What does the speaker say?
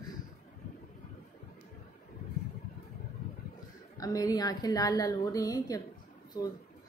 अब मेरी आंखें लाल लाल हो रही हैं कि अब।